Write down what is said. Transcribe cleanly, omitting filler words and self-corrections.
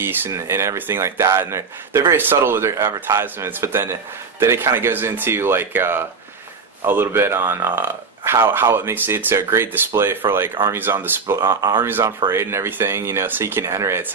And everything like that. And they're very subtle with their advertisements, but then it kind of goes into like a little bit on how it makes it's a great display for like armies on parade and everything, you know, so you can enter it.